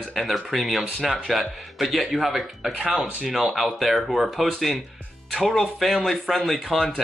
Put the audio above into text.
And their premium Snapchat, but yet you have accounts, you know, out there who are posting total family-friendly content.